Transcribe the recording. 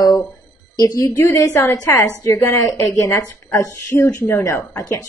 If you do this on a test, you're gonna, again, that's a huge no-no. I can't